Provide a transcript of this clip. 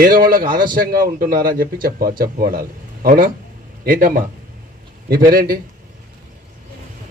పేదవాళ్ళకు ఆదర్శంగా ఉంటున్నారని చెప్పి చెప్పబడాలి. అవునా? ఏంటమ్మా నీ పేరేంటి?